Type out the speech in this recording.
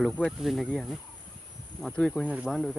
ලොකු ඇත්ත දෙන්න කියන්නේ. මතුවේ කොහෙන් හරි බලන්න ඔය.